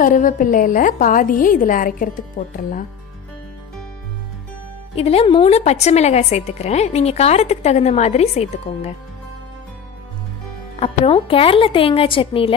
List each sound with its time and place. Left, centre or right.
0.0 s a woman's voice: left
4.9 s a woman's voice: centre
10.8 s a woman's voice: centre